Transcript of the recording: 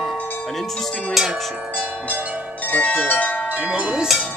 An interesting reaction. But you know this?